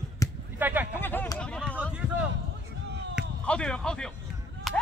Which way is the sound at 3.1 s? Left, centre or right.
Centre.